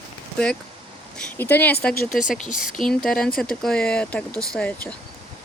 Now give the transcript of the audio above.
Pyk. I to nie jest tak, że to jest jakiś skin, te ręce tylko je tak dostajecie.